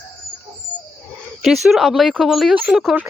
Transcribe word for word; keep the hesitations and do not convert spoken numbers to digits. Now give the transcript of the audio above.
Cesur, ablayı kovalıyorsun, kork.